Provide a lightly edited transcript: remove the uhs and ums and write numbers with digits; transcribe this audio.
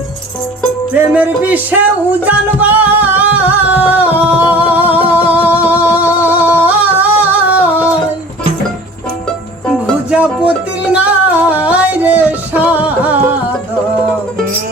প্রেমের বিষে উজানবা ভুজাপতির নাই রে সাধ।